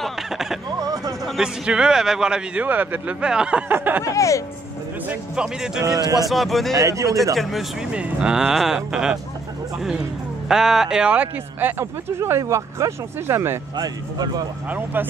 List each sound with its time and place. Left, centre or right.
0.0 s a sound: centre
0.7 s a sound: right
1.4 s speech: centre
3.7 s a sound: right
4.0 s speech: left
5.3 s speech: centre
6.7 s a man's voice: right
7.9 s speech: centre
10.5 s speech: centre
11.8 s speech: right
13.7 s speech: right